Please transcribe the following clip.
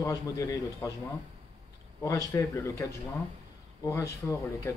Orage modéré le 3 juin, orage faible le 4 juin, orage fort le 4